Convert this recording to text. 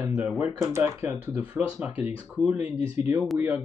And welcome back to the Floss Marketing School. In this video, we are